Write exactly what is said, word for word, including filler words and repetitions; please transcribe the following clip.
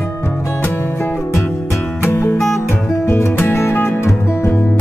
(no speech)